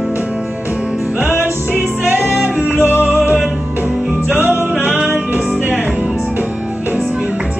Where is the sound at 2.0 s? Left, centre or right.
Right.